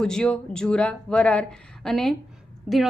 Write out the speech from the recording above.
ભુજિયો, ઝુરા, વરાર અને.